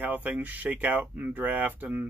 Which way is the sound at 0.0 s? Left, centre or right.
Right.